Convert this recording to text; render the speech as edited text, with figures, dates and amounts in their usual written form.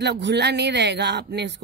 मतलब घुला नहीं रहेगा, आपने इसको।